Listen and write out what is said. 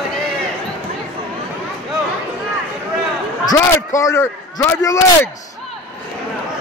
Drive, Carter. Drive your legs.